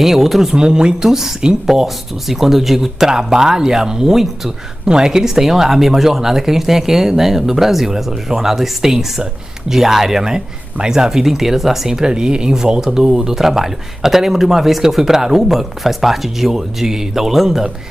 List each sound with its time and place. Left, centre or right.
0.0 s speech: centre
0.6 s speech: right
12.0 s speech: centre